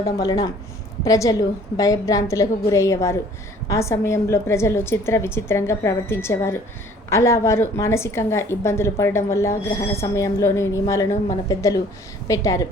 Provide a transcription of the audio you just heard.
వలన ప్రజలు భయభ్రాంతులకు గురయ్యేవారు. ఆ సమయంలో ప్రజలు చిత్ర విచిత్రంగా ప్రవర్తించేవారు. అలా వారు మానసికంగా ఇబ్బందులు పడడం వల్ల గ్రహణ సమయంలోని నియమాలను మన పెద్దలు పెట్టారు.